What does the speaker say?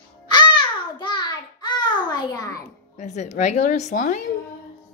Oh God! Oh my God! Is it regular slime?